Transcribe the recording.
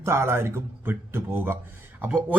ആളായിരിക്കും പെട്ടുപോവുക. അപ്പോൾ.